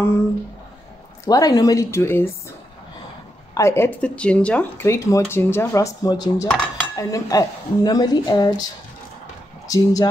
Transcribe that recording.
What I normally do is I add the ginger, grate more ginger, rasp more ginger. I normally add ginger.